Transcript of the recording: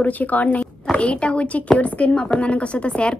କରୁଛି, କ'ଣ ନାହିଁ। ତ ଏଇଟା ହେଉଛି କ୍ୟୁର୍ ସ୍କିନ୍, ମୁଁ ଆପଣମାନଙ୍କ ସହିତ ସେୟାର।